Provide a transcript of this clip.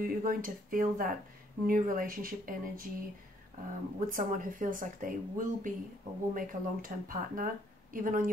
You're going to feel that new relationship energy with someone who feels like they will be or will make a long-term partner, even on